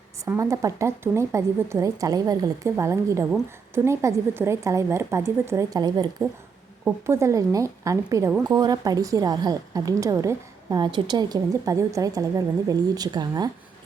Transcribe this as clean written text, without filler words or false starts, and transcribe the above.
சம்பந்தப்பட்ட துணை பதிவுத்துறை தலைவர்களுக்கு வழங்கிடவும், துணை பதிவுத்துறை தலைவர் பதிவுத்துறை தலைவருக்கு ஒப்புதலினை அனுப்பிடவும் கோரப்படுகிறார்கள் அப்படின்ற ஒரு சுற்றறிக்கை வந்து பதிவுத்துறை தலைவர் வந்து வெளியிட்டிருக்காங்க.